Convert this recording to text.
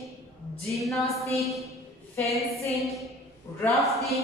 Jimnastik, fencing, rafting.